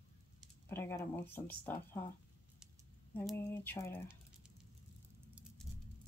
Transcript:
But I gotta move some stuff, huh? Let me try to.